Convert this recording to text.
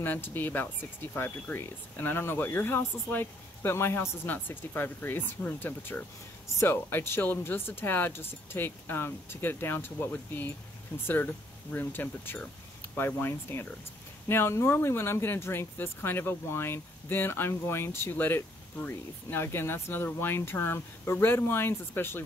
Meant to be about 65 degrees. And I don't know what your house is like, but my house is not 65 degrees room temperature. So I chill them just a tad just to get it down to what would be considered room temperature by wine standards. Now, normally when I'm going to drink this kind of a wine, then I'm going to let it breathe. Now, again, that's another wine term, but red wines, especially